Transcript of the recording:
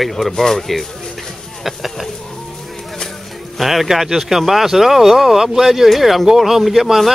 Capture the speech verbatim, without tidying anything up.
Waiting for the barbecue. I had a guy just come by and said, oh, oh, I'm glad you're here. I'm going home to get my knife.